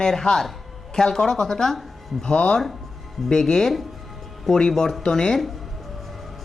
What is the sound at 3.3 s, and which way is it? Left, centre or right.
Speech, centre.